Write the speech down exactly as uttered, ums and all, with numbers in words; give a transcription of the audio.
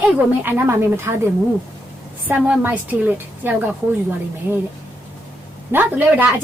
အိတ်ကိုမင်းအနားမှာမင်းမထားသင့်ဘူး။ Someone might steal it. တယောက်ကခိုးယူသွားလိမ့်မယ်တဲ့နော်သူလည်းဒါ။